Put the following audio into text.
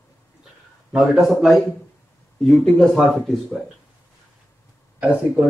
Now let us apply ut plus half at square. S equal